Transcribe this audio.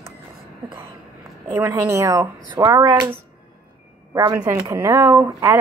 Okay. Eugenio Suarez, Robinson Cano,